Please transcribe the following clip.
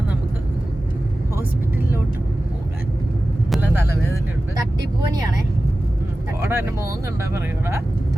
നമുക്ക് ഹോസ്പിറ്റലിലോട്ട് പോകാൻ. നല്ല തലവേദനയുണ്ട്. തട്ടിപ്പൂവനിയാണേ. ഓടാ, എന്റെ മോൻ കണ്ടാ പറയൂടാ.